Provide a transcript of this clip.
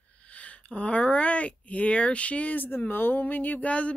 All right, here she is, the moment you guys have